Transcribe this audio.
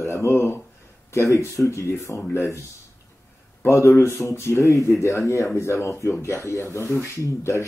La mort qu'avec ceux qui défendent la vie. Pas de leçons tirées des dernières mésaventures guerrières d'Indochine,